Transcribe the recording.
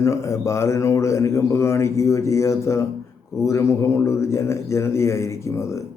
ബാലനോട് അനുകമ്പ കാണിക്കുകയോ ചെയ്യാത്ത ക്രൂരമുഖമുള്ളൊരു ജനതയായിരിക്കും അത്.